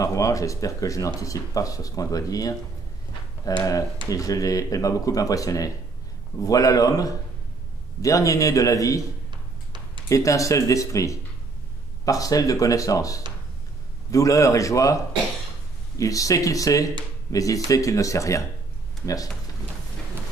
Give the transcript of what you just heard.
Marois, j'espère que je n'anticipe pas sur ce qu'on doit dire. Et elle m'a beaucoup impressionné. Voilà l'homme, dernier né de la vie, étincelle d'esprit, parcelle de connaissance, douleur et joie, il sait qu'il sait, mais il sait qu'il ne sait rien. Merci.